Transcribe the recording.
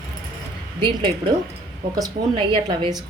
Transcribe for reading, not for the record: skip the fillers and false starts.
దీంట్లో ఇప్పుడు ఒక స్పూన్ నెయ్యి అట్లా వేసుకు.